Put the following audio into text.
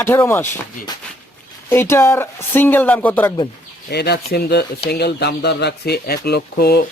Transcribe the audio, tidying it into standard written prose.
18 মাস। জি। এইটার সিঙ্গেল দাম কত রাখবেন? এটা সিঙ্গেল দাম দর রাখছি 1 লক্ষ।